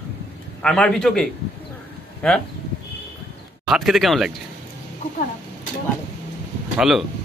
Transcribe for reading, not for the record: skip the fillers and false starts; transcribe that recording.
আর মারবি চোখে? হ্যাঁ, ভাত খেতে কেমন লাগছে? খুব খারাপ। ভালো। ভালো।